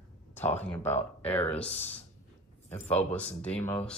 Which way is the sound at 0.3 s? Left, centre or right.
Centre.